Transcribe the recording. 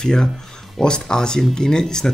Ostasien-Gene ist